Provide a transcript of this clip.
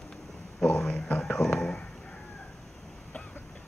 Bo me nātho.